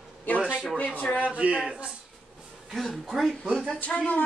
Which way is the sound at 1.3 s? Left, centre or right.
Right.